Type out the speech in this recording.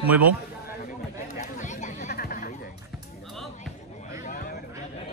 14.